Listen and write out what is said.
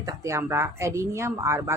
তাতে আমরা অ্যাডিনিয়াম আর।